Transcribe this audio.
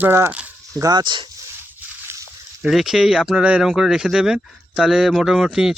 আপনারা গাছ রেখেই আপনারা এরকম করে রেখে দেবেন, তাহলে মোটামুটি।